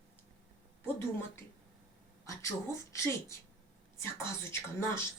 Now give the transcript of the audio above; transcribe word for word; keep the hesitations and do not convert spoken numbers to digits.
Подумати, а чого вчить ця казочка наш?